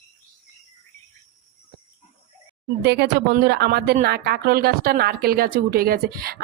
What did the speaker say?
দেখেছো বন্ধুরা, আমাদের না কাঁকরোল গাছটা নারকেল গাছে উঠে গেছে।